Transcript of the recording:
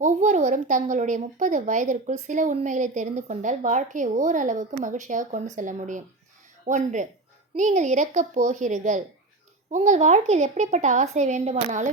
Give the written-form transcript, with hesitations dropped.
ஒவ்வொருவரும் தங்களுடைய 30 வயதிற்குள் சில உண்மைகளை தெரிந்து கொண்டால் வாழ்க்கையை ஓரளவுக்கு மகிழ்ச்சியாக கொண்டு செல்ல முடியும். 1. நீங்கள் இறக்கப் போகிறீர்கள். உங்கள் வாழ்க்கையில் எப்படிப்பட்ட ஆசை வேண்டுமானாலும்.